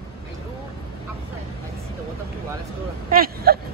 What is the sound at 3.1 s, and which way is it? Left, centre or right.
Vehicle, right.